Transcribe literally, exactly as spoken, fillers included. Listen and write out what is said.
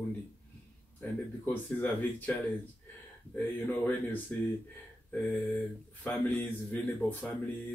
And because this is a big challenge, uh, you know, when you see uh, families, vulnerable families.